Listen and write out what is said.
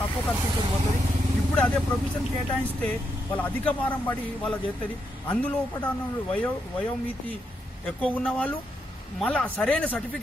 తక్కువ ఖర్చుతో పోతుంది. ఇప్పుడు అదే ప్రొఫెషన్ కేటాయిస్తే వాళ్ళు అధిక భారం పడి వాళ్ళ చేస్తుంది. అందులో వయోమితి ఎక్కువ ఉన్న వాళ్ళు మళ్ళీ సరైన సర్టిఫికేట్.